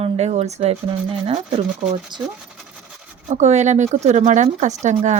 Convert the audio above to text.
ఉండే హోల్స్ వైపు నుండి అయినా తురుముకోవచ్చు. ఒకవేళ మీకు తురమడం కష్టంగా